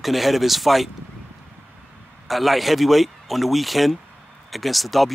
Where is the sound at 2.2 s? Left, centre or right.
Centre.